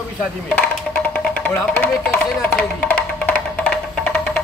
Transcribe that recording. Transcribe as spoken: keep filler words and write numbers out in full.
की शादी में, बुढ़ापे में कैसे नाचेगी?